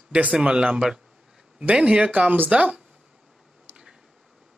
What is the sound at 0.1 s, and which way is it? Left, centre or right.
Speech, right.